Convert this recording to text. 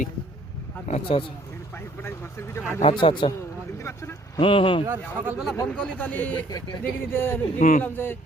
আচ্ছা আচ্ছা আচ্ছা আচ্ছা। হুম হুম। এবার সকালবেলা ফোন করলি তাহলে দেখে দিতে দিলাম যে।